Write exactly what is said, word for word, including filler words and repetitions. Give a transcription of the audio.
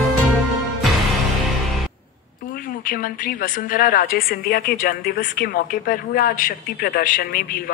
पूर्व मुख्यमंत्री वसुंधरा राजे सिंधिया के जन्मदिवस के मौके पर हुए आज शक्ति प्रदर्शन में भीलवाड़ा।